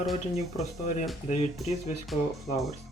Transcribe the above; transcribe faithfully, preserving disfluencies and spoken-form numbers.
Народжені в просторі, дають прізвисько Флауерс.